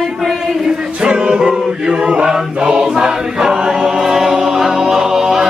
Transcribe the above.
Bring to you and all mankind.